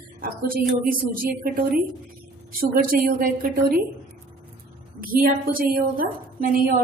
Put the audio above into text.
आपको चाहिए होगी सूजी एक कटोरी, शुगर चाहिए होगा एक कटोरी, घी आपको चाहिए होगा। मैंने ये।